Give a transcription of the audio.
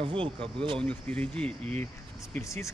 Волка было у него впереди, и с персидской.